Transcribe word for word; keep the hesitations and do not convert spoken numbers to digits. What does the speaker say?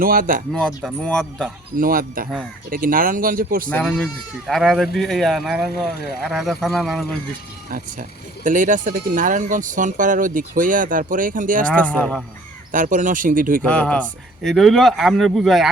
নোয়াদা। নোয়াদ্দা, নোয়াদ্দা। নোয়াদ্দা। হ্যাঁ। এটা কি নারায়ণগঞ্জে পড়ছে? নারায়ণগঞ্জ ডিস্ট্রিক্ট, আড়াই হাজার নারায়ণগঞ্জ, আড়াই হাজার থানা, নারায়ণগঞ্জ ডিস্ট্রিক্ট। আচ্ছা, তাহলে এই রাস্তাটা কি নারায়ণগঞ্জ সনপাড়ার ওই দিক হইয়া তারপরে এখান দিয়ে আসতেছে, হ্যাঁ, হ্যাঁ, হ্যাঁ। তারপরে নরসিংদী ঢুকে হ্যাঁ হ্যাঁ যাইতেছে। এটা হইলো আপনার বুঝায়।